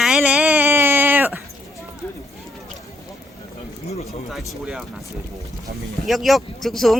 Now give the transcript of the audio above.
ายแล้ว ยกยกสูงสูง。